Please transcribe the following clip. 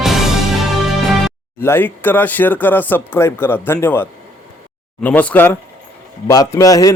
Like करा, share करा, subscribe करा. धन्यवाद. नमस्कार, बातम्या आहे.